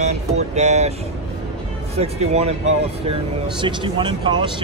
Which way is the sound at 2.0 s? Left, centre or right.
Right.